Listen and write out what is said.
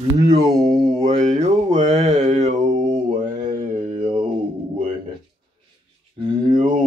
Yo, yo, yo, yo, yo.